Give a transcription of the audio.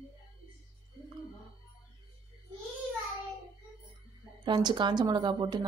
ஒரு 5 காஞ்ச மிளகா போட்டு.